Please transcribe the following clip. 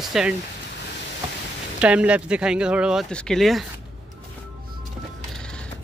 And time lapse दिखाएंगे थोड़ा बहुत इसके लिए।